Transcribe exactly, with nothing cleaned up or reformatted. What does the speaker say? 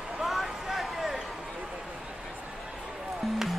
Five seconds!